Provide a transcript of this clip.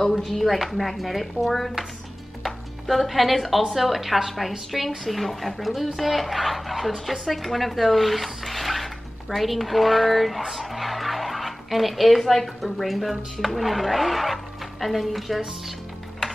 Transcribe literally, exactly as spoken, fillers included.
O G like magnetic boards. So the pen is also attached by a string so you won't ever lose it. So it's just like one of those writing boards, and it is like a rainbow too when you write. And then you just